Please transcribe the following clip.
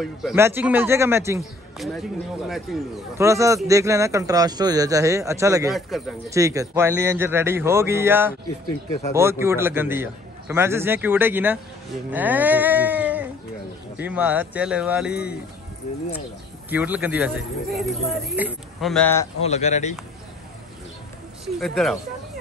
Matching मिल जाएगा? Matching matching नहीं होगा। थोड़ा सा देख लेना, कंट्रास्ट हो जाए चाहे अच्छा लगे। कर देंगे। ठीक है। Finally angel ready हो गई आ। इस पिंक के साथ। बहुत क्यूट लगन दी आ। कमेंट से क्यूट हैगी ना? हिमाचल वाली क्यूट लगन दी वैसे। हुण मैं होण लगा रेडी। इधर आओ।